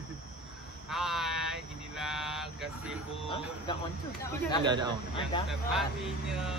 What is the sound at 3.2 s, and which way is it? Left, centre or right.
Speech, centre.